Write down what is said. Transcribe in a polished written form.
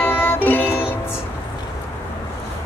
Быть.